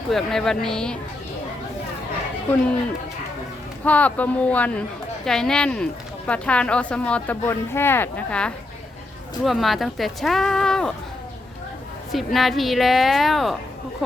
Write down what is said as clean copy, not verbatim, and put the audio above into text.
เปลือกในวันนี้ คุณ พ่อประมวลใจแน่นประธานอสมตำบลแพทย์นะคะ ร่วมมาตั้งแต่เช้า 10 นาทีแล้ว